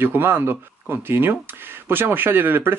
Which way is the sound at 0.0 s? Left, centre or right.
Right.